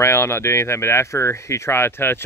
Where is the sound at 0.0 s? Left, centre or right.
Left.